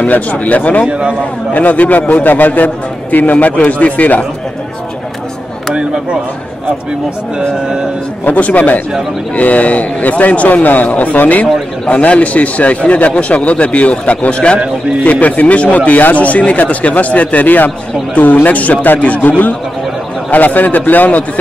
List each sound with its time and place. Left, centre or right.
0.0 s a man's voice: left
0.8 s a man's voice: right
1.5 s a man's voice: left
8.3 s a man's voice: left
15.0 s a man's voice: left